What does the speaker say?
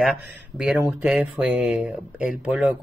Vieron ustedes, fue el pueblo.